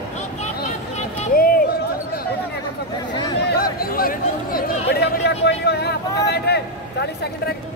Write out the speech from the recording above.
बढ़िया बढ़िया, कोई नहीं हो यहाँ पक्का बैठ रहे। 40 सेकंड रह।